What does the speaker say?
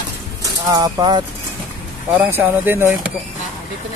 Apat. Parang sa ano din, no? Dito na.